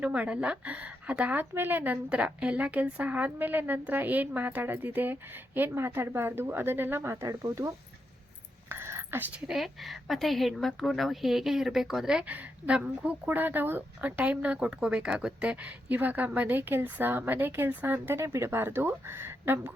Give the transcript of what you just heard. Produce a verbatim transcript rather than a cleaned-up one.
ಮಾಡಲ್ಲ. ಅದಾದಮೇಲೆ ನಂತರ ಎಲ್ಲ ಕೆಲಸ ಆದಮೇಲೆ ನಂತರ ಏನು ಮಾತಾಡೋದಿದೆ, ಏನು ಮಾತಾಡಬಾರ್ದು ಅದನ್ನೆಲ್ಲ ಮಾತಾಡ್ಬೋದು ಅಷ್ಟೇ. ಮತ್ತು ಹೆಣ್ಮಕ್ಳು ನಾವು ಹೇಗೆ ಇರಬೇಕು ಅಂದರೆ, ನಮಗೂ ಕೂಡ ನಾವು ಟೈಮ್ನ ಕೊಟ್ಕೋಬೇಕಾಗುತ್ತೆ. ಇವಾಗ ಮನೆ ಕೆಲಸ ಮನೆ ಕೆಲಸ ಅಂತಲೇ ಬಿಡಬಾರ್ದು ನಮಗೂ.